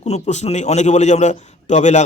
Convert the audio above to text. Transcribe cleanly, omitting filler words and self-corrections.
কোনো প্রশ্ন নেই। অনেকে বলে যে আমরা টবে।